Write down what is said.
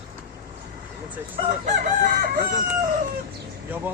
Bunun çekisi de fazladır. Zaten yaban.